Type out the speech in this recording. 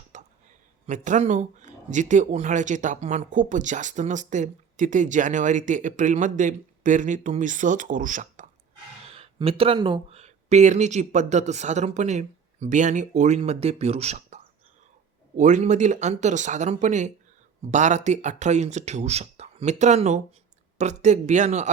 मित्रांनो, जिथे उन्हाळ्याचे तापमान खूप जास्त नसते तिथे जानेवारी ते एप्रिलमध्ये पेरणी तुम्ही सहज करू शकता. मित्रांनो, पेरणीची पद्धत साधारणपणे बियाणे ओळींमध्ये पेरू शकता. ओळींमधील अंतर साधारणपणे 12 ते 18 इंच ठेवू शकता. मित्रांनो, प्रत्येक बियाणं.